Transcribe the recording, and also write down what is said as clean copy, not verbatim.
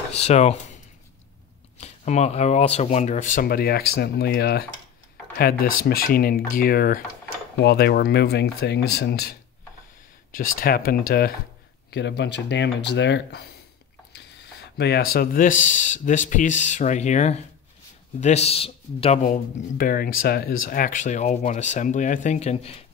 So I also wonder if somebody accidentally had this machine in gear while they were moving things and just happened to get a bunch of damage there. But yeah, so this piece right here, this double bearing set is actually all one assembly, I think, and